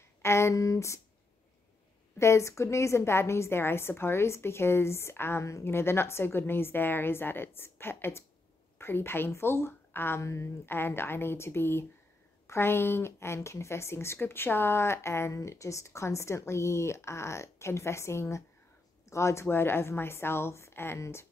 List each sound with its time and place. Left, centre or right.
0.2 s speech: left
2.1 s a woman's voice: left